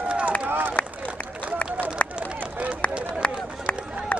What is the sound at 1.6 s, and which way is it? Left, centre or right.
Run, left.